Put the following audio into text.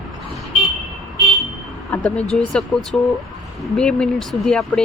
આ તમે જોઈ શકો છો, 2 મિનિટ સુધી આપણે.